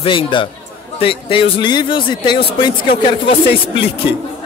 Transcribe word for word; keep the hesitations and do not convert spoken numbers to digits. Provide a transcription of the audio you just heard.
Venda. Tem, tem os Lívios e tem os prints que eu quero que você explique.